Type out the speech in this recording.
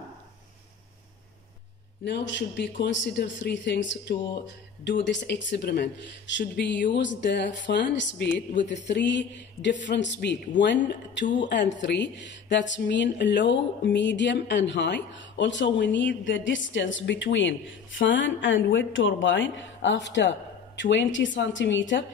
Now should be considered three things to do this experiment. Should be use the fan speed with the three different speed, 1, 2, and 3. That's mean low, medium, and high. Also, we need the distance between fan and wind turbine after 20 centimeter.